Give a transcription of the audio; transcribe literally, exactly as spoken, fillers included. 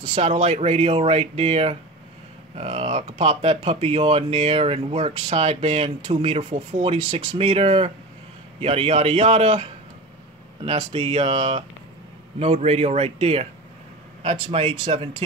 The satellite radio right there. Uh, I could pop that puppy on there and work sideband two meter four forty, six meter, yada yada yada. And that's the uh, node radio right there. That's my eight seventeen.